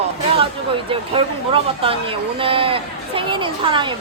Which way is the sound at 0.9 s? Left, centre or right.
Centre.